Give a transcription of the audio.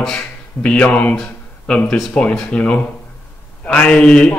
Beyond this point, you know. I